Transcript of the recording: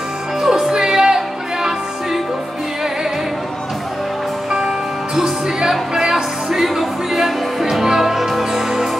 Tú siempre has sido fiel. Tú siempre has sido fiel, Señor.